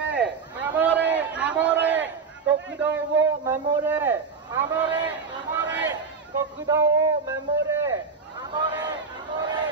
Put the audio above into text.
守れ守れ。国道を守れ。守れ守れ。国道を守れ。守れ守れ。